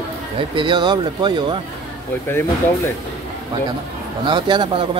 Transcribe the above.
Y hoy pidió doble pollo, ¿va? Hoy pedimos doble. Para que no, con eso tiene para no comer.